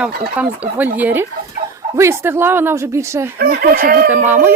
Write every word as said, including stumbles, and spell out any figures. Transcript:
Там в вольєрі вистигла, вона вже більше не хоче бути мамою.